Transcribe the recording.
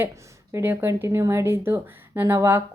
Video continue ಮಾಡಿದ್ದು. ನನ್ನ walk.